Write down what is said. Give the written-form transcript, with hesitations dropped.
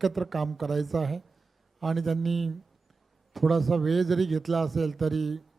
एकत्र काम करायचं आहे आणि त्यांनी थोडासा वेळ जरी घेतला असेल तरी.